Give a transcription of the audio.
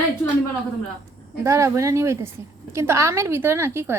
এই চুলা নিবা না তোমরা। দাঁড়া বইনা নিয়ে বইতেছি, কিন্তু আমের ভিতরে না কি কয়।